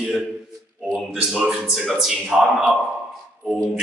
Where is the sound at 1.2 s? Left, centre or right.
Centre.